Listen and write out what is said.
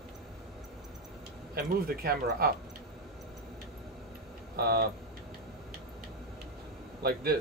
And move the camera up like this.